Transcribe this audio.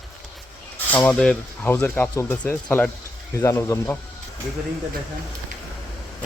আমাদের হাউজের কাজ চলতেছে স্যালাড ভিজানোর জন্য। রিপেয়ারিংটা দেখেন।